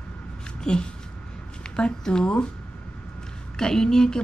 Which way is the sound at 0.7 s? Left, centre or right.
Centre.